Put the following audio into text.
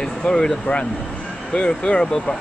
Favorite brand, favorite.